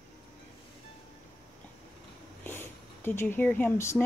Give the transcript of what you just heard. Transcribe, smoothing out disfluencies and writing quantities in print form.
Did you hear him sniff?